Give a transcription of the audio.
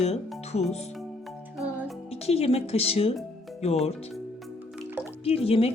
Tuz, 2 yemek kaşığı yoğurt, 1 yemek